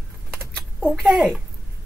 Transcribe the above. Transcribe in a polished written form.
Okay.